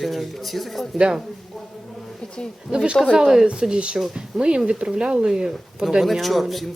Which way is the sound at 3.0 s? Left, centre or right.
Centre.